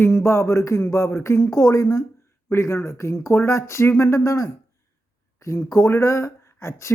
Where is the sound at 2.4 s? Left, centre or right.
Left.